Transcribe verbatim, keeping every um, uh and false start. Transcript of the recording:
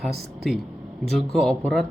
শাস্তি যোগ্য অপরাধ।